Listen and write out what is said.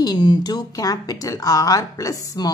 Into capital R plus small.